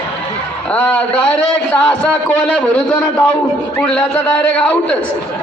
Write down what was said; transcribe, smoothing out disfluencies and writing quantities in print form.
Direct असा कोल्या भरूचा ना डाऊ पुढल्याचा डायरेक्ट आउटच.